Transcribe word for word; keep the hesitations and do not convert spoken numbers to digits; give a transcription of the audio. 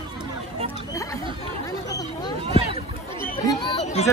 Bisa.